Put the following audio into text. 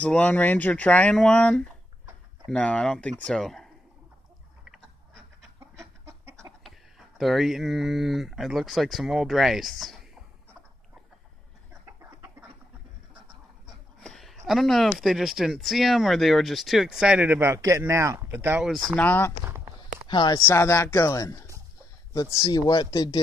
The Lone Ranger trying one? No, I don't think so. They're eating, it looks like some old rice. I don't know if they just didn't see him or they were just too excited about getting out, but that was not how I saw that going. Let's see what they did.